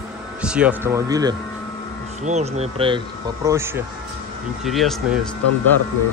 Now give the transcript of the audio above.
Все автомобили, сложные проекты, попроще, интересные, стандартные.